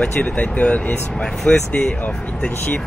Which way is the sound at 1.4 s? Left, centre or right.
Left.